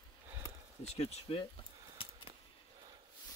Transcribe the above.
Et ce que tu fais,